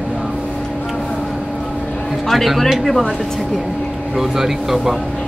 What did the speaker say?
और डेकोरेट भी बहुत अच्छा किया है। रोजारी कबाब।